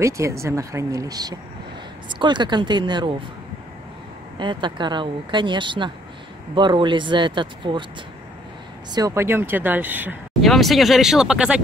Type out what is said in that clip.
Видите, зернохранилище? Сколько контейнеров. Это караул. Конечно, боролись за этот порт. Все, пойдемте дальше. Я вам сегодня уже решила показать.